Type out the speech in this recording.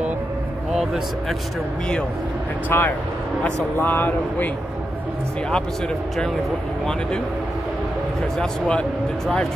All this extra wheel and tire. That's a lot of weight. It's the opposite of generally what you want to do, because that's what the drive.